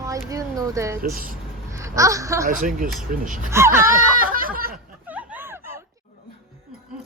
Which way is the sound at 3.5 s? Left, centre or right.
Centre.